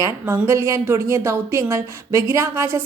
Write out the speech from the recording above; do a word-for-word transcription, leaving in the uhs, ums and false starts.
മംഗൾയാൻ തുടങ്ങിയ ദൗത്യങ്ങൾ ബഹിരാകാശ.